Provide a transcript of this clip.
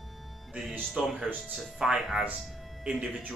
The Stormhost to fight as individual.